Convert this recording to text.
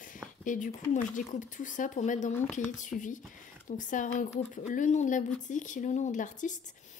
Et du coup, moi je découpe tout ça pour mettre dans mon cahier de suivi. Donc ça regroupe le nom de la boutique, le nom de l'artiste.